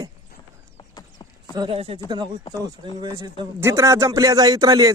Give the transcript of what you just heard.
Sir ऐसे जितना ऊंचा उछलेंगे वैसे जितना जंप लिया जाए उतना लिया।